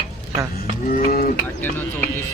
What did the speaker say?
9834.